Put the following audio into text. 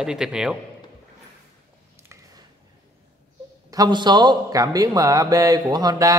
Đi tìm hiểu. Thông số cảm biến MAP của Honda.